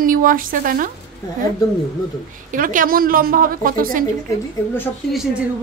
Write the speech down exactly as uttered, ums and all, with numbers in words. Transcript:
New আসছে, তাই না? হ্যাঁ, একদম নিউ, নতুন। এগুলো কেমন লম্বা হবে, কত সেন্টিমিটার? এগুলো সব তিরিশ ইঞ্চির।